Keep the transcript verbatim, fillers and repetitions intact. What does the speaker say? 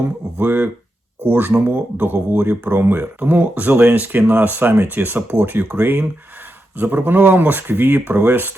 В кожному договорі про мир. Тому Зеленський на саміті Support Ukraine запропонував Москві провести.